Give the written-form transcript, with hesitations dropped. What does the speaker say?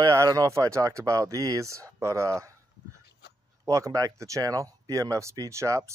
Yeah, I don't know if I talked about these, but welcome back to the channel, BMF Speed Shop.